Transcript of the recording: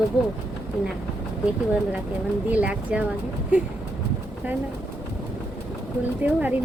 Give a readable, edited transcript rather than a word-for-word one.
দেবো কি না, দেখি বন্ধুরা কেমন দিয়ে লাগছে আমাকে, তাই না? খুলতেও পারি।